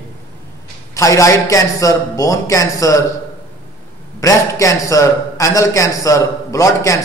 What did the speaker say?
Thyroid cancer, bone cancer, breast cancer, anal cancer, blood cancer.